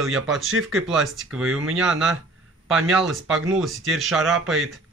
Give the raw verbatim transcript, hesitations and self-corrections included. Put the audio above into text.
Я подшивкой пластиковой, и у меня она помялась, погнулась и теперь шарапает.